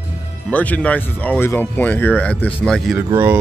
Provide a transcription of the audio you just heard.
Merchandise is always on point here at this Nike The Grove.